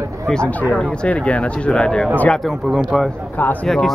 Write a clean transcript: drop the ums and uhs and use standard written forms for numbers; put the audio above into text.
He's in fear. You can say it again. That's usually what I do. He's got the Oompa Loompa costume. Yeah, can you